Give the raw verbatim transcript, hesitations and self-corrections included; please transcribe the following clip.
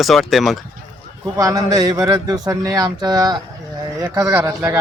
कसं वाटतंय मग? खूप आनंद आहे. बऱ्याच दिवसांनी आमच्या अ, एकाच घरातल्या.